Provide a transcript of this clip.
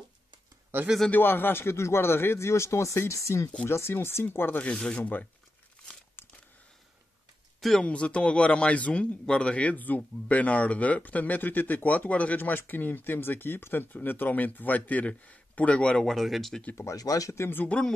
Às vezes andeu à rasca dos guarda-redes e hoje estão a sair 5. Já saíram 5 guarda-redes, vejam bem. Temos então agora mais um guarda-redes, o Benarda. Portanto, 1,84 m, o guarda-redes mais pequenino que temos aqui. Portanto, naturalmente vai ter por agora o guarda-redes da equipa mais baixa. Temos o Bruno.